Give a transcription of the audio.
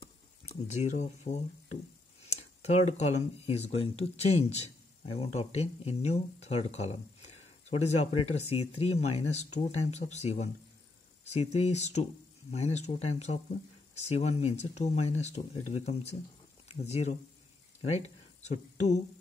0, 4, 2. Third column is going to change. I want to obtain a new third column. So what is the operator? C3 minus 2 times of C1. C3 is 2 minus 2 times of C1 means 2 minus 2, it becomes 0, right? So 2.